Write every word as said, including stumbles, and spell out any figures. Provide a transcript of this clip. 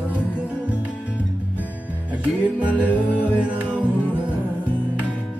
I get my loving on.